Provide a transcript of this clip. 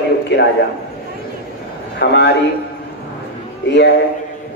युग के राजा, हमारी यह।